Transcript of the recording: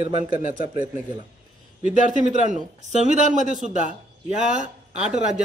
निर्माण करण्याचा प्रयत्न केला. विद्यार्थी मित्रांनो, संविधानमध्ये सुद्धा या 8 राज्य.